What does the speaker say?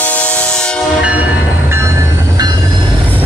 (no speech)